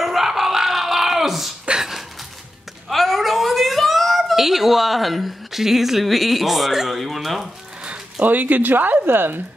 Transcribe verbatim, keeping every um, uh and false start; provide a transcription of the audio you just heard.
I don't know what these are. Eat one. Jeez Louise. Oh, I go. You wanna know? Oh, you can try them.